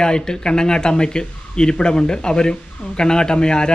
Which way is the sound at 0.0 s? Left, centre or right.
Centre.